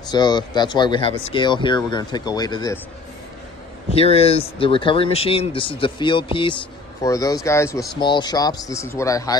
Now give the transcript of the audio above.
So that's why we have a scale here. We're going to take a weight of this. Here is the recovery machine. This is the Fieldpiece. For those guys with small shops, this is what I